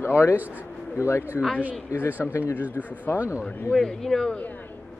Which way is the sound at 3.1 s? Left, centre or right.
Right.